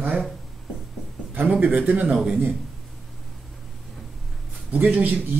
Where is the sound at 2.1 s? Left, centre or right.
Centre.